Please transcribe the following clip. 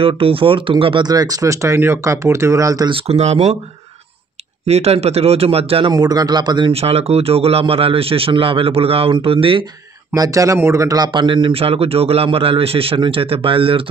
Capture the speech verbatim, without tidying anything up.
Two four Tungabhadra Express train యొక్క పూర్తి వివరాలు తెలుసుకుందాము. ఈ ట్రైన్ ప్రతిరోజు మధ్యాహ్నం మూడు గంటల పది నిమిషాలకు జోగులాంబ రైల్వే స్టేషన్లో అవైలబుల్గా ఉంటుంది. మధ్యాహ్నం మూడు గంటల పన్నెండు నిమిషాలకు జోగులాంబ రైల్వే స్టేషన్ నుంచి అయితే బయలుదేరుతుంది.